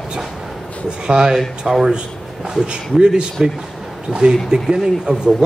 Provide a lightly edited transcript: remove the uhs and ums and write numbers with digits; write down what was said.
With high towers which really speak to the beginning of the